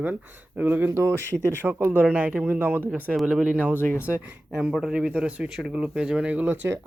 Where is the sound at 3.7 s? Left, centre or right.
Left.